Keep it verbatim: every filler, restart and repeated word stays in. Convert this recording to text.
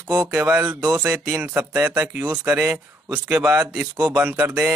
को केवल दो से तीन सप्ताह तक यूज़ करें, उसके बाद इसको बंद कर दें।